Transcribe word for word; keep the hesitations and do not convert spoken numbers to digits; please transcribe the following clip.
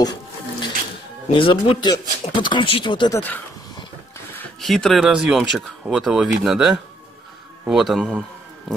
Не забудьте подключить вот этот хитрый разъемчик. Вот его видно, да? Вот он. Он.